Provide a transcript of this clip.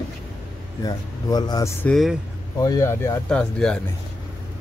Ya, dual AC. Oh ya, di atas dia nih.